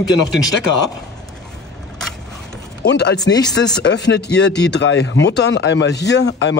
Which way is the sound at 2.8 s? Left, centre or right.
Left.